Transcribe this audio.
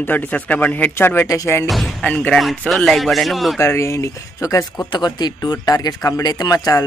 తోటి subscribe button head shot పెట్టేసేయండి and granite, so like button blue colour చేయండి. So guys, కొత్త కొత్త 2 టార్గెట్స్ కంప్లీట్ అయితే మా ఛానల్.